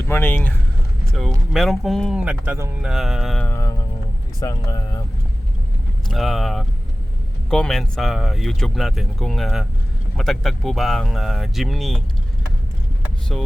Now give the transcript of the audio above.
Good morning. So, meron pong nagtanong ng isang comment sa YouTube natin kung matagtag po ba ang Jimny. So,